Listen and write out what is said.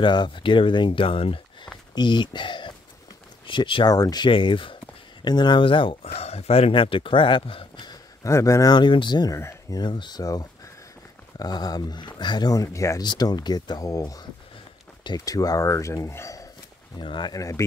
Up, get everything done, eat, shit, shower, and shave, and then I was out. If I didn't have to crap, I'd have been out even sooner, you know? So, I just don't get the whole take 2 hours and, you know, and I beat.